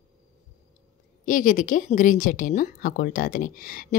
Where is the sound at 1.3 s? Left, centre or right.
Left.